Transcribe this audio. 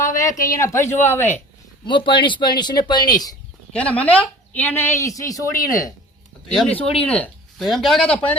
આવે કે એના ભાઈ જોવા આવે? હું પરણીશ, પરણીશ ને પરણીશ. કેને, મને? એને ઈ છોડીને, એમને છોડીને. તો એમ કહેવાય કે.